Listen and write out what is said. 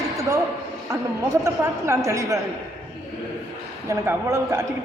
இருக்குதோ அந்த முகத்தை பார்த்து நான் தெளிவாக எனக்கு அவ்வளவு காட்டிக்கிட்டு.